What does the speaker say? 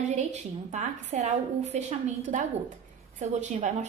Direitinho, tá? Que será o fechamento da gota. Essa gotinha vai mostrar.